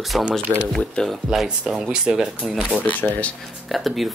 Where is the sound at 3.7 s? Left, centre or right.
Centre.